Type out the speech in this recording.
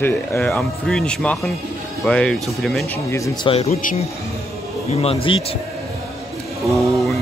Am Früh nicht machen, weil so viele Menschen. Hier sind zwei Rutschen, wie man sieht. Und